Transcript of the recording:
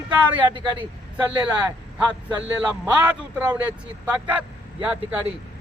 अहंकार या ठिकाणी चाललेला आहे. हा चाललेला माज उतरवण्याची ताकद या ठिकाणी.